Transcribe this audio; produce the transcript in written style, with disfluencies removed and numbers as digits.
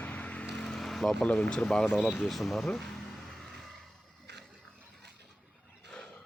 లోపల వెంచర్ బాగా డెవలప్ చేస్తున్నారు.